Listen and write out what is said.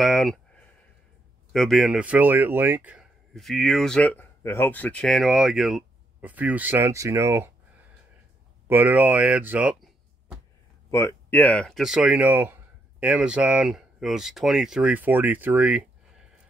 There'll be an affiliate link. If you use it, it helps the channel out. I get a few cents, you know, but it all adds up. But yeah, just so you know, Amazon, it was $23.43.